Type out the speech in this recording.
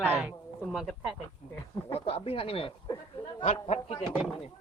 Semua ketat. Rokok habih nak ni, meh. Pat, pat kit yang ni.